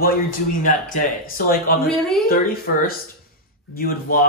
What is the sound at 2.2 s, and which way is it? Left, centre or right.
Speech, left.